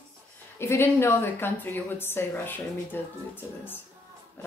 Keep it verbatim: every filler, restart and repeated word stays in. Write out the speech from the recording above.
If you didn't know the country, you would say Russia immediately to this. But